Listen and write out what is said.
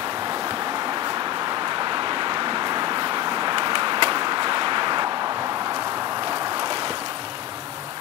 (no speech)